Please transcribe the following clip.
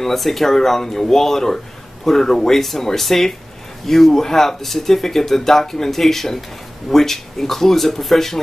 Let's say carry around in your wallet or put it away somewhere safe. You have the certificate, the documentation, which includes a professionally